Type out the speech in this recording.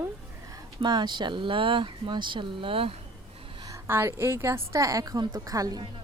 মাশাল্লাহ মাশাল্লাহ। আর এই গাছটা এখন তো খালি।